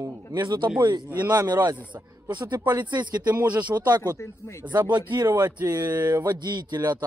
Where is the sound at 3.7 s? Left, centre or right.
Right.